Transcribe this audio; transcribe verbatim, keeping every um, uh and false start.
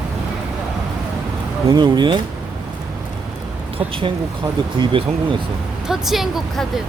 오늘 우리는 터치앤고 카드 구입에 성공했어. 터치앤고 카드.